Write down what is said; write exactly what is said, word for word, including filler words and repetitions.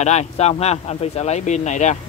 Đây xong ha, anh Phi sẽ lấy pin này ra.